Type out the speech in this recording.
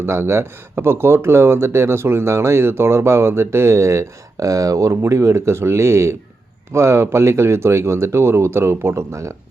இருந்தாங்க. அப்போ கோர்ட்டில் வந்துட்டு என்ன சொல்லியிருந்தாங்கன்னா, இது தொடர்பாக வந்துட்டு ஒரு முடிவு எடுக்க சொல்லி பள்ளிக்கல்வித்துறைக்கு வந்துட்டு ஒரு உத்தரவு போட்டிருந்தாங்க.